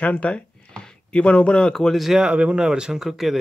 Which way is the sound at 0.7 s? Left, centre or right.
Left.